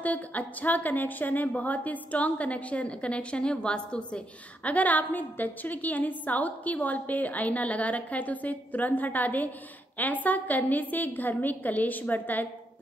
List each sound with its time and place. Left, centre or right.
0.0 s a woman's voice: left